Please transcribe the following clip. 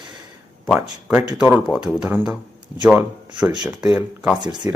5. কয়েকটি তরল পদার্থের উদাহরণ দাও। জল, সরিষার তেল, কাঁচের সিরাপ।